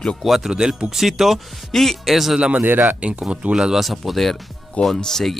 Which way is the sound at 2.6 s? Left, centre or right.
Right.